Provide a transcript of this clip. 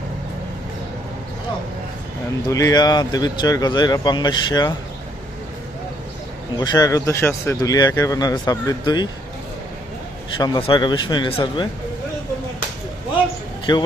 ধুলিয়া, দেবীচর, গজাইরা, পাঙ্গাসিয়া, গোসাইয়ের উদ্দেশ্যে আসছে ধুলিয়া একের ব্যানারে 26-2, সন্ধ্যা 6টা 20 মিনিটে ছাড়বে। কেউ।